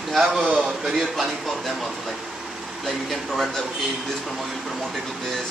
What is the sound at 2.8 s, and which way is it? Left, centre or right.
Speech, centre.